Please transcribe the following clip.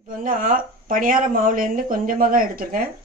இப்போ வந்து பணியார மாவுலேருந்து கொஞ்சமாக தான் எடுத்திருக்கேன்.